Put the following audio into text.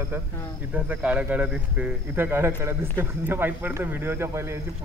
इथं असं काळं काळं दिसते, इथं काळं काळं दिसते, म्हणजे माहीत पडतं व्हिडिओच्या पहिले याची.